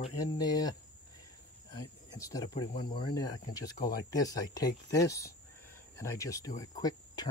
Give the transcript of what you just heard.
In there, instead of putting one more in there, I can just go like this. I take this and I just do a quick turn.